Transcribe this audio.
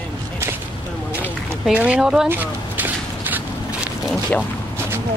You want me to hold one? Thank you.